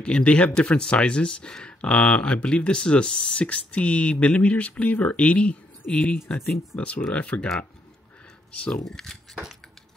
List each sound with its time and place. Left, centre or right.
0.0 s speech: centre
6.3 s speech: centre
6.8 s speech: centre
8.5 s speech: centre